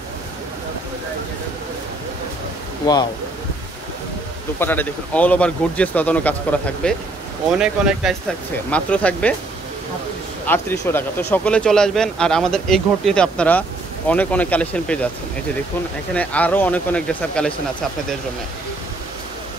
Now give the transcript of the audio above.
Wow, দোপাট্টাটা দেখুন, all over gorgeous লতানো কাজ করা থাকবে। অনেক অনেক প্রাইস থাকছে, মাত্র থাকবে 3800 টাকা। তো সকলে চলে আসবেন। আর আমাদের এই ঘরটিতে আপনারা অনেক অনেক কালেকশন পেয়ে যাচ্ছেন। এই যে দেখুন, এখানে আরও অনেক অনেক ড্রেসআপ কালেকশন আছে আপনাদের জন্য।